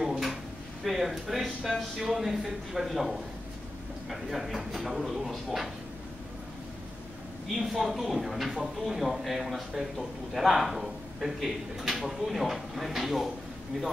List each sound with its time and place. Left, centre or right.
0.8 s a man's voice: centre
7.5 s a man's voice: centre